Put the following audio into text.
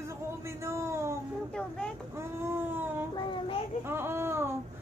Gusto ko uminom. Ng tubig? Oo. Malamig? Oo.